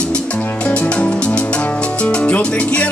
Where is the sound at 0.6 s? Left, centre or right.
Centre.